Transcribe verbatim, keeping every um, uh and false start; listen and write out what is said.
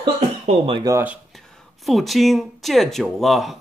Oh my gosh. 父亲戒酒了。